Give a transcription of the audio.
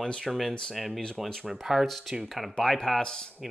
Instruments and musical instrument parts to kind of bypass,